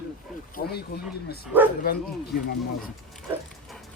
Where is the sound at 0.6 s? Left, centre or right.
Left.